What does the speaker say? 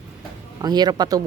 Ang hirap patubuin.